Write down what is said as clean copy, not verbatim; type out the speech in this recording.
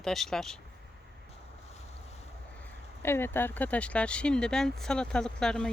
Arkadaşlar. Evet arkadaşlar, şimdi ben salatalıklarımı